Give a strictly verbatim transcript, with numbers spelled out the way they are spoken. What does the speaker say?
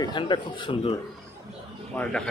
এখানটা খুব সুন্দর আমার দেখা।